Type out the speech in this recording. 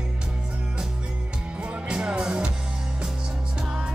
Think what I mean.